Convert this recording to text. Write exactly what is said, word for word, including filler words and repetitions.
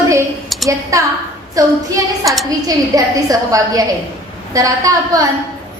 मध्ये इयत्ता चौथी आणि सातवीचे विद्यार्थी सहभागी आहेत. तर आता आपण.